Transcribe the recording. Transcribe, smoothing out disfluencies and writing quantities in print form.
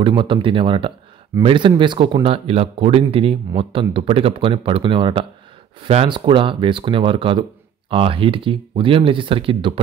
కోడి మొత్తం తినేవారట. మెడిసిన్ వేసుకోకుండా ఇలా కోడిని తిని మొత్తం దుప్పటి కప్పుకొని పడుకునేవారట. ఫ్యాన్స్ కూడా వేసుకునేవారు కాదు. ఆ హీట్కి ఉదయం లేచేసరికి దుప్పటి.